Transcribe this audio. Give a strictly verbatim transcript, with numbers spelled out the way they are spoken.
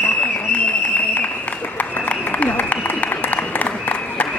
Va cerrando la carrera. No.